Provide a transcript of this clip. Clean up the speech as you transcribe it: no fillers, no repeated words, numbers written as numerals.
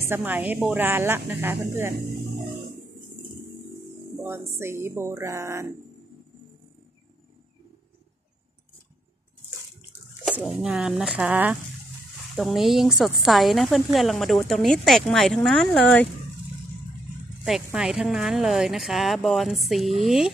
สมัยโบราณละนะคะเพื่อนๆ บอนสีโบราณ สวยงามนะคะ ตรงนี้ยิ่งสดใสนะเพื่อนๆลองมาดูตรงนี้แตกใหม่ทั้งนั้นเลย แตกใหม่ทั้งนั้นเลยนะคะบอนสี